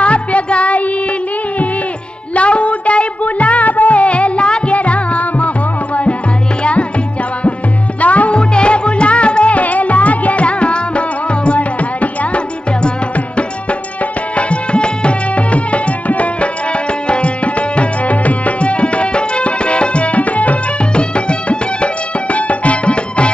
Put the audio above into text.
पे गईली लौडै बुलावे लागे राम होवर हरिया बिचवा, लौडे बुलावे लागे राम होवर हरिया बिचवा।